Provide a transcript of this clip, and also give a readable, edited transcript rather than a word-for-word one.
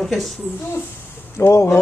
Jesús. Oh,